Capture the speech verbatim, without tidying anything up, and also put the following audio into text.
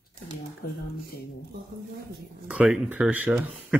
You want to put it on the table. Welcome to our living room. Clayton Kershaw.